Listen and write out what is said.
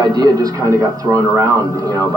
Idea just kind of got thrown around, you know,